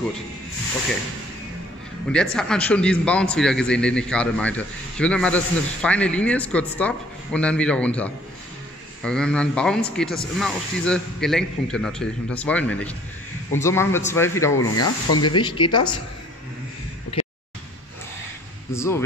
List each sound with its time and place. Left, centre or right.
2.3 s a man's voice: centre
14.8 s speech: left
15.2 s speech: centre
17.1 s a sound: centre
18.7 s speech: centre